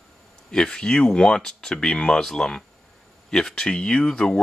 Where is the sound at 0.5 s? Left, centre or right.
Centre.